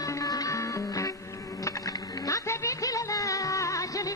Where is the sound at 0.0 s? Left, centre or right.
Left.